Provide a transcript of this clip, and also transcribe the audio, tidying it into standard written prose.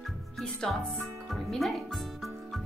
He starts calling me names.